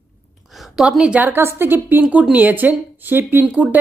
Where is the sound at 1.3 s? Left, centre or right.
Right.